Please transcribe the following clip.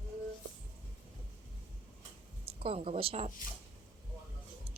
กล้องก็บ่ชัด